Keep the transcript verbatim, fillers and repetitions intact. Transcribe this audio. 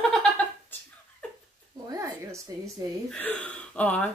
Well, yeah, you gotta stay safe. Aw.